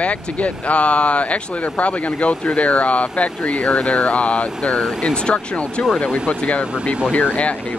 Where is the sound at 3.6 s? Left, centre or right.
Left.